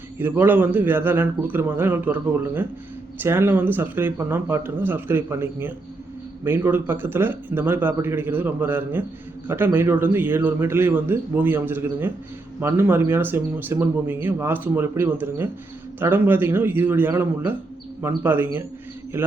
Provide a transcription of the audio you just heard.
இது போல் வந்து வேறு ஏதாவது லேண்ட் கொடுக்குற மாதிரி இருந்தால் எங்களை தொடர்பு கொள்ளுங்கள். சேனலை வந்து சப்ஸ்கிரைப் பண்ணாமல் பார்த்துருந்தா சப்ஸ்கிரைப் பண்ணிக்கங்க. மெயின் ரோடுக்கு பக்கத்தில் இந்த மாதிரி ப்ராப்பர்ட்டி கிடைக்கிறது ரொம்ப ரேருங்க. கரெக்டாக மெயின் ரோட்லேருந்து 700 மீட்டர்லேயே வந்து பூமி அமைஞ்சிருக்குதுங்க. மண்ணும் அருமையான செம்மண் பூமிங்க. வாஸ்து முறைப்படி வந்துடுங்க. தடம் பார்த்தீங்கன்னா 20 அடி அகலம் உள்ள மண் பாதைங்க. எல்லா.